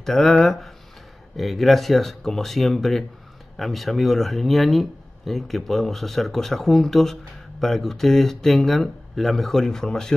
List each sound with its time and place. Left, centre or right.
0.0 s speech: centre